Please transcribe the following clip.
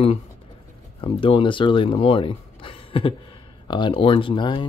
I'm doing this early in the morning. An orange 9.